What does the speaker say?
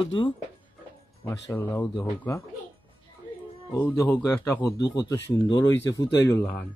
কদু, মাশাআল্লাহ, অউ দেখউক্কা, অউ দেখউক্কা একটা কদু কত সুন্দর অইছে, ফুতাইলর লাখান।